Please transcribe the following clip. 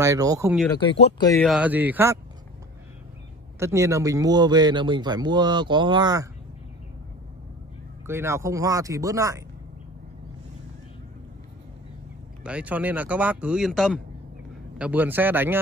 Này nó không như là cây quất, cây gì khác. Tất nhiên là mình mua về là mình phải mua có hoa. Cây nào không hoa thì bớt lại. Đấy, cho nên là các bác cứ yên tâm. Là vườn sẽ đánh.